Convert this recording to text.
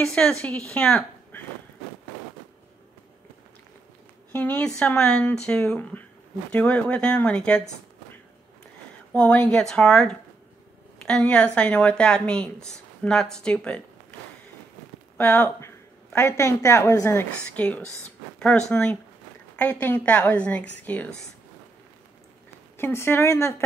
He says he can't, he needs someone to do it with him when he gets, well, when he gets hard. And yes, I know what that means. I'm not stupid. Well, I think that was an excuse. Personally, I think that was an excuse. Considering the